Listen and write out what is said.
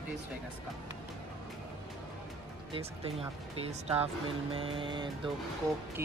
Test रहेगा इसका। देख सकते हैं यहाँ पे स्टाफ मिल में दो कोक की।